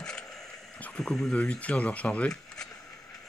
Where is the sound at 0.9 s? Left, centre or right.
Centre.